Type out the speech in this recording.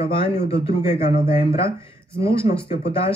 Mirovanju do 2. Novembra z možnostjo podaljšanja.